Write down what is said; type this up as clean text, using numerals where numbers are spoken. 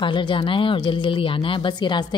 Parlour जाना है और जल्दी जल्दी आना है। बस ये रास्ता।